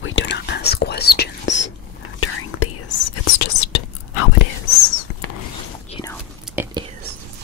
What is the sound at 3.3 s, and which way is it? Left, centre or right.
Whispering, left.